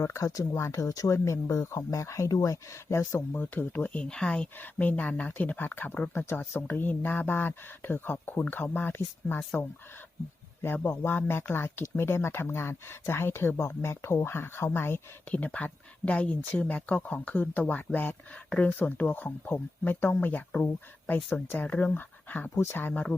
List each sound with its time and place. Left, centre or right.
0.0 s speech: left
3.3 s speech: left
10.9 s speech: left
15.3 s speech: centre